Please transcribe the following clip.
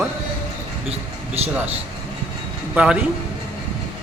Biswa Das. বাড়ি?